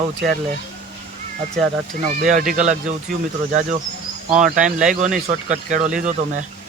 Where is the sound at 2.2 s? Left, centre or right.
Right.